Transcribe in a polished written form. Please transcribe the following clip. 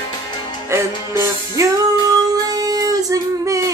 And if you're only using me.